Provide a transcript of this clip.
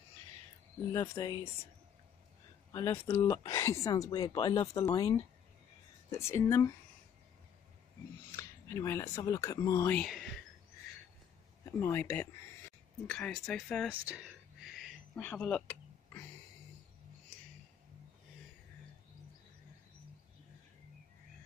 Love these. I love the, it sounds weird, but I love the line that's in them. Anyway, let's have a look at my bit. Okay, so first we have a look.